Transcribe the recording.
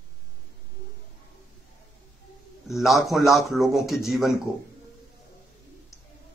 लाखों लाख लोगों के जीवन को।